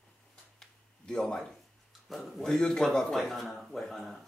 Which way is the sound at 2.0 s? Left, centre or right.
Centre.